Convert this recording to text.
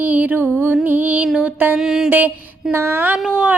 ನೀರು ನೀನು ತಂದೆ, ನಾನು.